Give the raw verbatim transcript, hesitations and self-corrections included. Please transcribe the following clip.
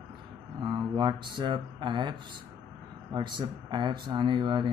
WhatsApp apps. WhatsApp apps आने के बाद।